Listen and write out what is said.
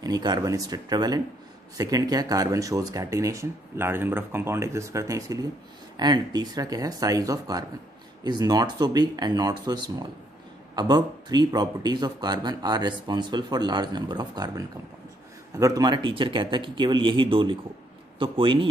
यानी carbon is tetravalent. Second क्या है, carbon shows catenation, large number of compound exist करते हैं इसीलिए। एंड तीसरा क्या है, size of carbon is not so big and not so small. Above three properties of carbon are responsible for large number of carbon compounds. अगर तुम्हारा teacher कहता है कि केवल यही दो लिखो तो कोई नहीं।